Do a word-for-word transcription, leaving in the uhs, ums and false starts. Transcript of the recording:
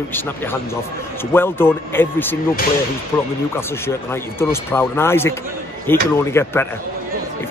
Snap your hands off. So well done, every single player who's put on the Newcastle shirt tonight. You've done us proud. And Isak, he can only get better. If